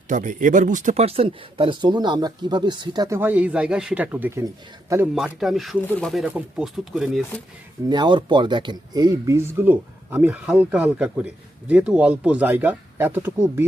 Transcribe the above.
তবে এবার বুঝতে পারছেন? তাহলে চলুন আমরা কিভাবে ছিটাতে হয় এই জায়গায় সেটা একটু দেখে নিই। তাহলে মাটিটা আমি সুন্দরভাবে এরকম প্রস্তুত করে নিয়েছি। নেওয়ার পর দেখেন এই বীজগুলো আমি হালকা হালকা করে, যেহেতু অল্প জায়গা, এতটুকু বীজ।